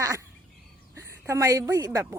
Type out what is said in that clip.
ทำไมไม่แบบ